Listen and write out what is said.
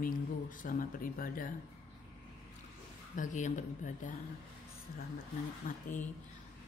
Minggu, selamat beribadah. Bagi yang beribadah, selamat menikmati.